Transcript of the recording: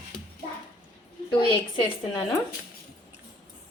2 eggs వేస్తున్నాను.